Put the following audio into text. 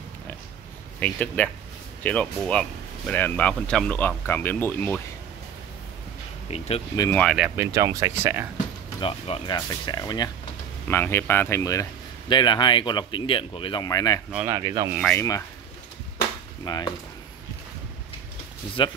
Đấy. Hình thức đẹp, chế độ bù ẩm, bên này báo phần trăm độ ẩm, cảm biến bụi mùi. Hình thức bên ngoài đẹp, bên trong sạch sẽ, gọn gọn gàng sạch sẽ các bác nhé. Màng HEPA thay mới này. Đây là hai con lọc tĩnh điện của cái dòng máy này, nó là cái dòng máy mà rất.